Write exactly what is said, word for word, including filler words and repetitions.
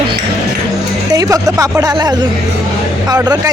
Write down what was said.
तेही फक्त पापड आला, अजून ऑर्डर काही.